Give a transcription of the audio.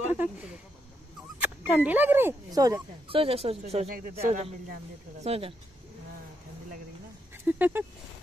ठंडी लग रही? सो जा सो जा सो जा सो जा सो जा सो जा। हाँ, ठंडी लग रही ना।